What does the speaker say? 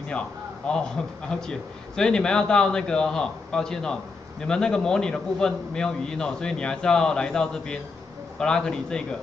哦，了解。所以你们要到那个哈，抱歉哦，你们那个模拟的部分没有语音哦，所以你还是要来到这边，Blockly 这个。